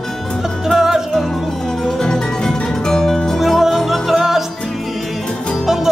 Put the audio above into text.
Atrás da lua, como eu ando atrás de ti, ando.